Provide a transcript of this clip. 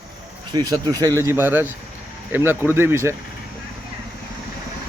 શ્રી શત્રુશૈલજી મહારાજ એમના કુળદેવી છે.